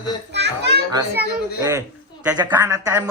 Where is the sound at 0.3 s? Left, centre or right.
Right.